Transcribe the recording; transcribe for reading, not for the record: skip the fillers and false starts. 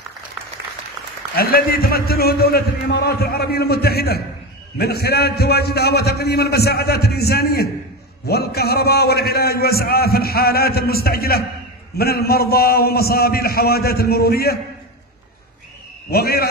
الذي تمثله دولة الإمارات العربية المتحدة من خلال تواجدها وتقديم المساعدات الإنسانية والكهرباء والعلاج وإسعاف الحالات المستعجلة من المرضى ومصابي الحوادث المرورية وغيرها.